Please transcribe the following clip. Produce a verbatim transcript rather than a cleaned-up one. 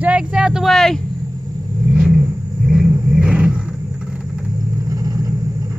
Jake's out the way.